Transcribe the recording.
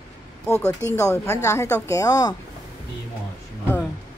Ua kom ti nkaus phab ntsa thiaj tau kev os.